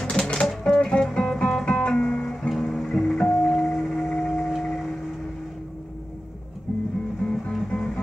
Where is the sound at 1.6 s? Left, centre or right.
Left.